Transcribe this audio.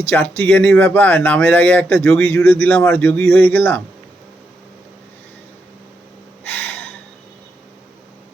চারটি জ্ঞানী ব্যাপার? নামের আগে একটা যোগী জুড়ে দিলাম আর যোগী হয়ে গেলাম।